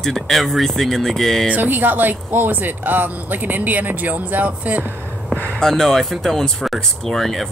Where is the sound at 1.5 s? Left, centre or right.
Right.